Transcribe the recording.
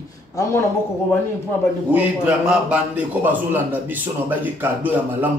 Amona mboka, koloba nini mpona bandeko? Oui, vraiment, bandeko bazolanda biso, na baki cadeau ya malamu.